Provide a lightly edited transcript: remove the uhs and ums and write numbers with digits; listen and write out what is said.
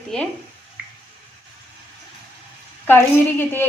घेते, काळी मिरी घेते.